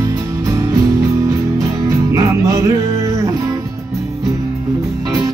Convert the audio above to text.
My mother.